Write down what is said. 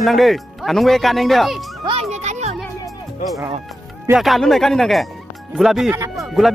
Nang de, anung ve kaneng de. Pi akan lu nai kan nang ke. Gulabi, gulabi.